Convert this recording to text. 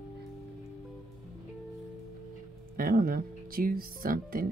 I don't know. Choose something.